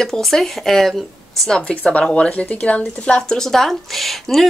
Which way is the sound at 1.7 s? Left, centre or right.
Centre.